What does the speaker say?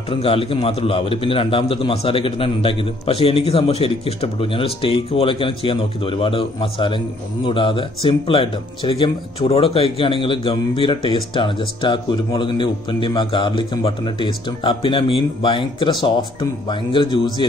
ബട്ടറും ഗാർലിക്കും മാത്രമല്ല. അവർ പിന്നെ രണ്ടാമത്തെ മസാല ഇട്ടിട്ടാണ് ഉണ്ടാക്കിയത്. പക്ഷേ എനിക്ക് സംഭവം ശരിക്കും ഇഷ്ടപ്പെട്ടു. ഞാനൊരു സ്റ്റേക്ക് പോലെയൊക്കെയാണ് ചെയ്യാൻ നോക്കിയത്, ഒരുപാട് മസാല ഒന്നും ഇടാതെ സിമ്പിളായിട്ട്. ശരിക്കും ചൂടോടെ കഴിക്കുകയാണെങ്കിൽ ഗംഭീര ടേസ്റ്റാണ്. ജസ്റ്റ് ആ കുരുമുളകിന്റെ ഉപ്പിന്റെയും ആ ഗാർലിക്കും ബട്ടറിന്റെ ടേസ്റ്റും, പിന്നെ മീൻ ഭയങ്കര സോഫ്റ്റും ഭയങ്കര ജ്യൂസി.